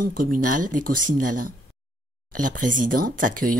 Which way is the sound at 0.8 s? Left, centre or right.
Right.